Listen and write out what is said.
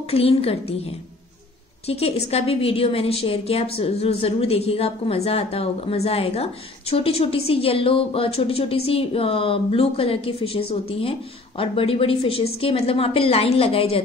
Clean करती हैं। ठीक है, इसका भी वीडियो मैंने शेयर किया, आप ज़रूर देखिएगा, आपको मज़ा आता होगा, मज़ा आएगा। छोटी छोटी सी येलो, छोटी छोटी सी ब्लू कलर की फिशेस होती हैं और बड़ी बड़ी फिशेस के मतलब वहाँ पे लाइन लगाई जाती।